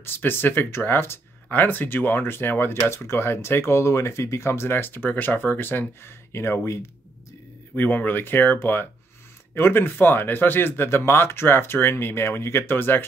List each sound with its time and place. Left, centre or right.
0.0 s speech: left
7.7 s speech: left